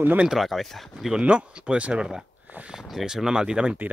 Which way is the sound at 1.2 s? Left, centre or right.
Right.